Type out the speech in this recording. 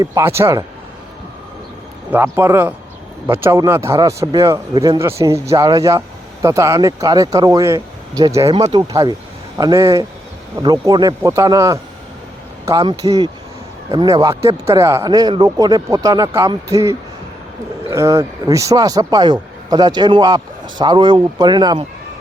પાછળ રાપર ભચાઉના ધારાસભ્ય વિરેન્દ્રસિંહ જાડેજા તથા અનેક કાર્યકરોએ જે જહેમત ઉઠાવી અને લોકોને પોતાના કામથી એમને વાકેફ કર્યા અને લોકોને પોતાના કામથી વિશ્વાસ અપાયો, કદાચ એનું આ સારું એવું પરિણામ.